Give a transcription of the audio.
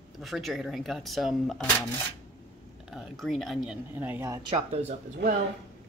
The refrigerator and got some green onion, and I chopped those up as well.